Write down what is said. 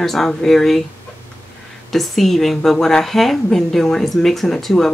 Are very deceiving, but what I have been doing is mixing the two of